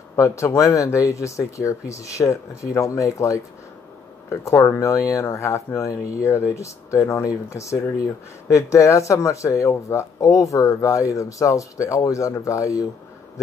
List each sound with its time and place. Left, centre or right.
0.1 s speech: left